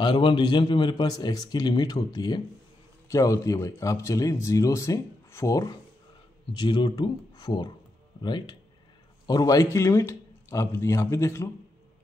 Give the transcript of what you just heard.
R1 reason पे मेरे पास x की लिमिट होती है, क्या होती है भाई, आप चले 0 से 4, 0 to 4, right. और y की लिमिट आप यहाँ पे देख लो।